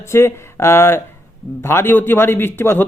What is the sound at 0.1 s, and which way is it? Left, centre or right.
Speech, left.